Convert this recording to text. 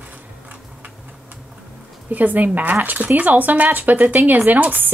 Because they match, but these also match, but the thing is they don't